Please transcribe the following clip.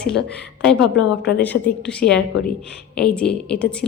ছিল, তাই ভাবলাম আপনাদের সাথে একটু শেয়ার করি। এই যে এটা ছিল।